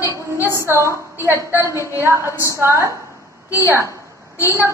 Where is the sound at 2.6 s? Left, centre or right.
Right.